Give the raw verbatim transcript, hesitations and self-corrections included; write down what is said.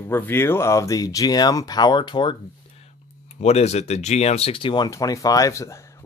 Review of the G M PowerTorque, what is it, the G M sixty-one twenty-five.